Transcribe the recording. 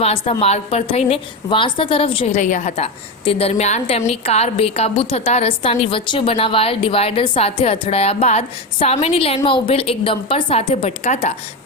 વાંસદા માર્ગ પર થઈને વાંસદા તરફ જઈ રહ્યા હતા. તે દરમિયાન તેમની કાર બેકાબૂ થતા રસ્તાની વચ્ચે બનાવાયેલ ડિવાઈડર સાથે અથડાયા બાદ સામેની લેનમાં ઉભેલ એક ડમ્પર સાથે ભટકાતા.